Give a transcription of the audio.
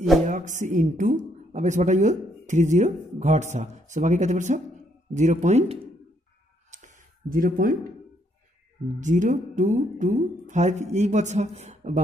X into, अब यसबाट यो 30 घट्छ। सो बाँकी कति पर्छ? 0.0225 यही बच्छ। अब।